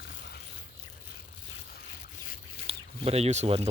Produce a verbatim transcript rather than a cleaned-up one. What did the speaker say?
บ่ได้อยู่สวน